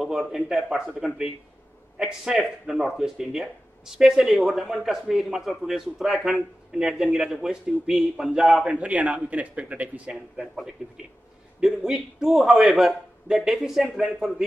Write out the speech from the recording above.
Over entire parts of the country except the northwest India, especially over Jammu and Kashmir, Himachal Pradesh, Uttarakhand, and adjoining areas of West UP, Punjab and Haryana, we can expect a deficient rainfall activity. During week 2, however, the deficient rainfall